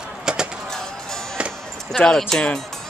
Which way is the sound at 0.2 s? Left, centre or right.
Centre.